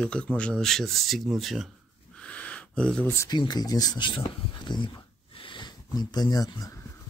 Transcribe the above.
Как можно вообще отстегнуть ее? Вот эта вот спинка единственное, что как-то непонятно.